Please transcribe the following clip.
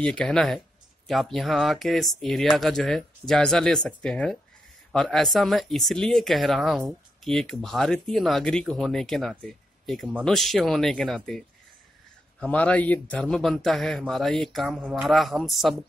ये कहना है कि आप यहाँ आके इस एरिया का जो है जायज़ा ले सकते हैं। और ऐसा मैं इसलिए कह रहा हूँ कि एक भारतीय नागरिक होने के नाते, एक मनुष्य होने के नाते हमारा ये धर्म बनता है, हमारा ये काम, हमारा हम सब।